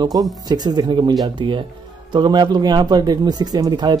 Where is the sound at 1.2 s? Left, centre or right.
Right.